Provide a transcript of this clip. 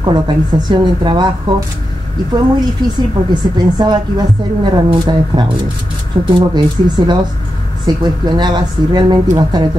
Colocalización del trabajo, y fue muy difícil porque se pensaba que iba a ser una herramienta de fraude. Yo tengo que decírselos, se cuestionaba si realmente iba a estar el